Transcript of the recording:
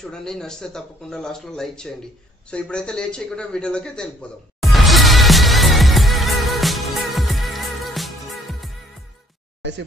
చూడండి, నచ్చితే తప్పకుండా లాస్ట్లో లైక్ చేయండి. సో ఇప్పుడైతే లేట్ చేయకుండా వీడియోలోకి అయితే వెళ్ళిపోదాం.